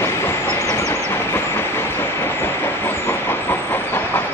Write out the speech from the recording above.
(no speech)